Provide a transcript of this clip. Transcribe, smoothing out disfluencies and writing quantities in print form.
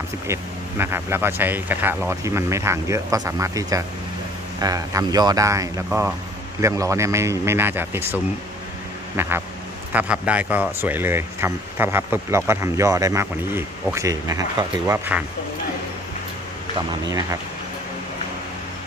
31 นะครับ แล้วก็ใช้กระทะล้อที่มันไม่ทางเยอะก็สามารถที่จะ ทำย่อได้ แล้วก็เรื่องล้อเนี่ยไม่น่าจะติดซุ้ม นะครับ ถ้าพับได้ก็สวยเลยถ้าพับปุ๊บเราก็ทำย่อได้มากกว่านี้อีกโอเคนะฮะก็ถือว่าผ่าน ประมาณนี้นะครับ